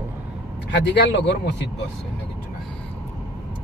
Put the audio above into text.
হাদিগার লগর মসজিদ বস, অন্য কিছু না।